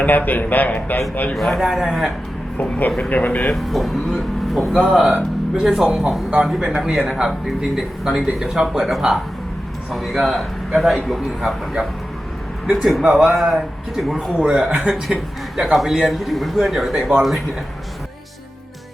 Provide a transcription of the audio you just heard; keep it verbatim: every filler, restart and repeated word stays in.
หน้าตัวเองได้ไหมได้ได้อยู่ไหม ได้ได้ได้ฮะ ผมผมเป็นไงวันนี้ ผมผมก็ไม่ใช่ทรงของตอนที่เป็นนักเรียนนะครับ จริงๆเด็กตอนเด็กๆจะชอบเปิดหน้าผาก ทรงนี้ก็ก็ได้อีกลุคหนึ่งครับเหมือนกับ นึกถึงแบบว่าคิดถึงคุณครูเลยอะ จริงอยากกลับไปเรียนคิดถึงเพื่อนๆอยากไปเตะบอลอะไรเงี้ย